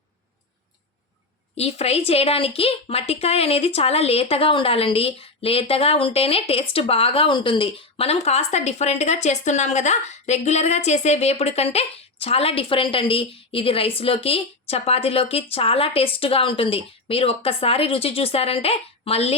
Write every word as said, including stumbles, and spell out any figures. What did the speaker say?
ఈ ఫ్రై చేయడానికి మట్టికాయ అనేది చాలా లేతగా ఉండాలండి. లేతగా ఉంటేనే టేస్ట్ బాగా ఉంటుంది. మనం కాస్త డిఫరెంట్గా చేస్తున్నాం కదా, రెగ్యులర్గా చేసే వేపుడు కంటే చాలా డిఫరెంట్ అండి. ఇది రైస్లోకి, చపాతీలోకి చాలా టేస్ట్గా ఉంటుంది. మీరు ఒక్కసారి రుచి చూసారంటే మళ్ళీ.